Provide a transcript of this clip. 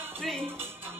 3.